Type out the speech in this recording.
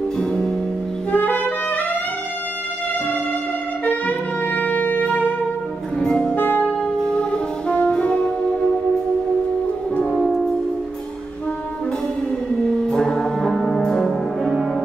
(no speech)